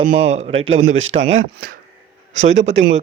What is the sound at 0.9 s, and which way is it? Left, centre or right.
Speech, right.